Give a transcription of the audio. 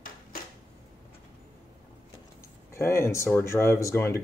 Okay, and so our drive is going to